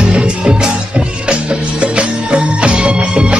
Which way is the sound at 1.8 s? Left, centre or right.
Right.